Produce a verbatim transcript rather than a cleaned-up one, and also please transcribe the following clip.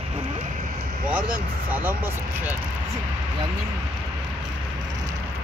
Bu harbiden sağlam basıkmış ha. Yanayım.